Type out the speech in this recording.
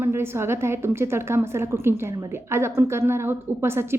मंडळी, स्वागत आहे तुमचे तडका मसाला कुकिंग चॅनलमध्ये. आज आपण करणार आहोत उपवासाची.